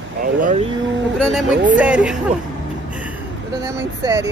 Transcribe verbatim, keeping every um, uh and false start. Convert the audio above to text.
How are you? O Bruno é muito sério. O Bruno é muito sério.